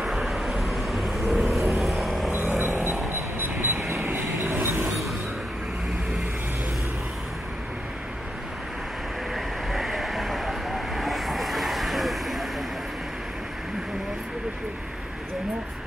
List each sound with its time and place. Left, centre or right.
0.0 s vehicle: centre
2.3 s vehicle: right
4.4 s train: right
9.3 s vehicle: centre